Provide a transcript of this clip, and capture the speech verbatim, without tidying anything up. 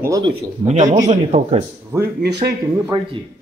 Молодой человек. Меня можно не толкать? Вы мешаете мне пройти.